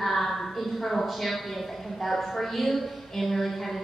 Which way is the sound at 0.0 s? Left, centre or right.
Centre.